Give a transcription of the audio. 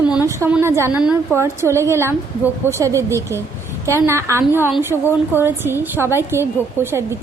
মনস্কামনা জানানোর পর চলে গেলাম ভোগ প্রসাদের দিকে, কেননা আমিও অংশগ্রহণ করেছি সবাইকে ভোগ প্রসাদ দিতে।